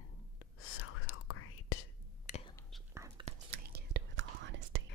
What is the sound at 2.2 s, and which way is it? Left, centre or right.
Whispering, left.